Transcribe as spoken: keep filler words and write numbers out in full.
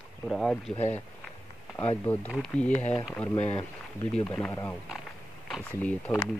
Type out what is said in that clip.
और आज जो है आज बहुत धूप ही है और मैं वीडियो बना रहा हूँ, इसलिए थोड़ी।